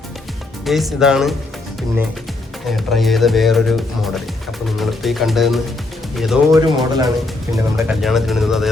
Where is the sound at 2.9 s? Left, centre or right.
Centre.